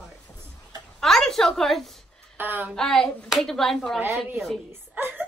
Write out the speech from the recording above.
Artichoke hearts. All right, take the blindfold off so you can see.